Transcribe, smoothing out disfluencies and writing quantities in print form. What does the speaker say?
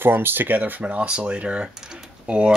Forms together from an oscillator, or